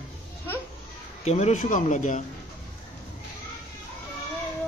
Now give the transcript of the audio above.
કેમેરો શું કામ લાગ્યા?